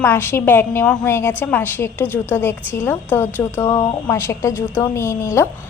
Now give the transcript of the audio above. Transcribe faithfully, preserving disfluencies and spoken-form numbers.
মাসির ব্যাগ নেওয়া হয়ে গেছে, মাসি একটু জুতো দেখছিল, তো জুতো মাসি একটা জুতো নিয়ে নিল।